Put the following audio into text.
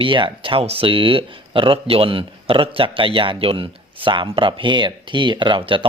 บี้ยเช่าซื้อ รถยนต์ รถจักรยานยนต์ 3 ประเภทที่เราจะต้อง